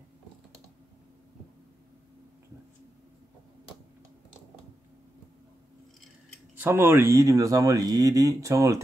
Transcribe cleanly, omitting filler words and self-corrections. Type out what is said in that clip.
3월 2일입니다. 3월 2일이 정월.